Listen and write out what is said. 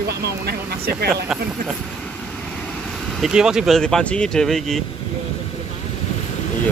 Iwak mau neh kok nasib elek. Iki wong sing biasa dipancingi dhewe iki. Iya, sebelum. Iya.